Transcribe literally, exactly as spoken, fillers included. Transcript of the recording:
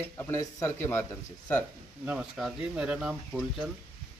अपने सर के माध्यम से। सर नमस्कार जी, मेरा नाम फूलचंद।